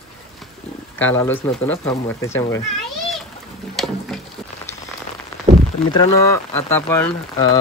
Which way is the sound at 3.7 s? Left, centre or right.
Centre.